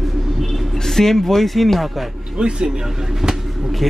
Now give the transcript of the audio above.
Same वही scene यहाँ का है। वही सीन यहाँ का है। ओके।